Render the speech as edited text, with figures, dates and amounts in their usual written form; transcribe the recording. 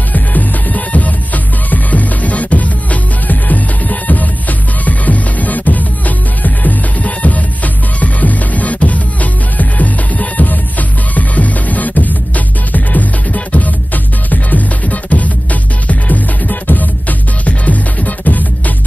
(no speech)